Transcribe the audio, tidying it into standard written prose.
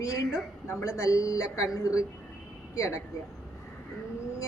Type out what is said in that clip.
വീണ്ടും നമ്മൾ നല്ല കണ്ണിറുക്കി അടയ്ക്കുക. ഇങ്ങനെ.